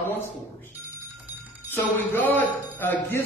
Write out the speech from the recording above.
Wants for us. So when God gives